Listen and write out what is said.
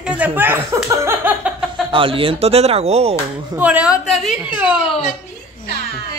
De fuego. Aliento de dragón. Por eso te digo.